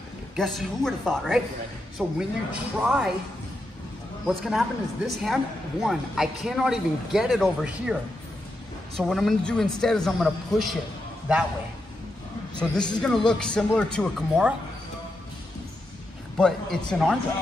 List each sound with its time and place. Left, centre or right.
0.4 s speech: centre
4.3 s speech: centre
12.5 s speech: centre
16.3 s speech: centre